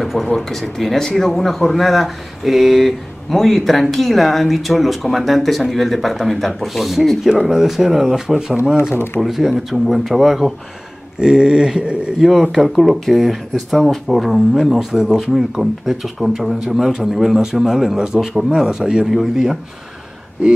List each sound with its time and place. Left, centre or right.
0.0 s a sound: centre
0.4 s speech: centre
8.7 s speech: left
9.2 s speech: centre
11.1 s a man's voice: centre
12.2 s a man's voice: centre